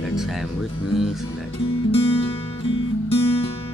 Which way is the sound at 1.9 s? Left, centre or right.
Centre.